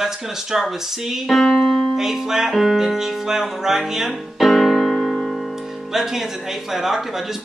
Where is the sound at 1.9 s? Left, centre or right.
Centre.